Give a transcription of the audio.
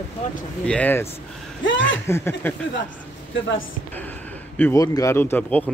Yes. Für was? Für was? Wir wurden gerade unterbrochen.